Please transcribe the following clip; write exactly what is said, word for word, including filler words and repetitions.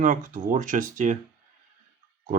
Творчості.